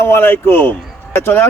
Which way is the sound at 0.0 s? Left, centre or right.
Left.